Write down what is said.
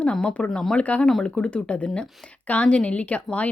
நம்ம பொருள் நம்மளுக்காக நம்மளுக்கு கொடுத்து விட்டதுன்னு. காஞ்ச நெல்லிக்காய் வாய்.